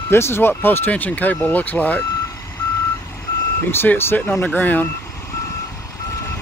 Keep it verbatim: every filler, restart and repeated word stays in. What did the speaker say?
This is what post-tension cable looks like. You can see it sitting on the ground.